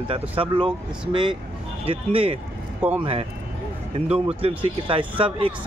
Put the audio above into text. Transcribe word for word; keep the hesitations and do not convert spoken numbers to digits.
मिलता है। तो सब लोग इसमें जितने कौम हैं, हिंदू, मुस्लिम, सिख, ईसाई, सब एक।